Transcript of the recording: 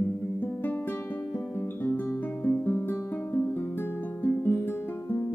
(no speech)